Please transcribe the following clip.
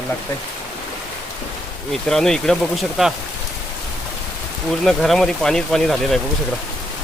लागतंय. मित्रांनो, इकडं बघू शकता, पूर्ण घरामध्ये पाणीच पाणी झालेलं आहे, बघू शकता.